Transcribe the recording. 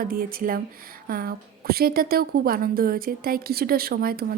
দিয়েছিলাম, সেটাতেও খুব আনন্দ হয়েছে। তাই কিছুটা সময় তোমাদের।